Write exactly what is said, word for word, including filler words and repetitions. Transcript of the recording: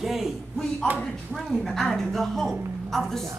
Yay, we are the dream and the hope of the.